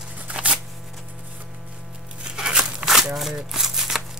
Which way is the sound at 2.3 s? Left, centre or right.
Right.